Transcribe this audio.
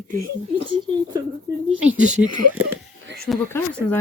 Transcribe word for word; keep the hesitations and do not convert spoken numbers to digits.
İnci şeytanı demiş. İnci şeytan. Şuna bakar mısınız?